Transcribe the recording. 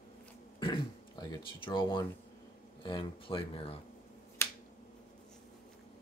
I get to draw one and play Mira.